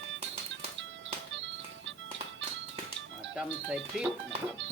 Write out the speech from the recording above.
ตำใส่พริกนะครับ